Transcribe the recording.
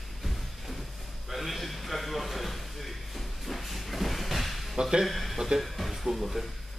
Возьми ковер, Мате, мате, мате.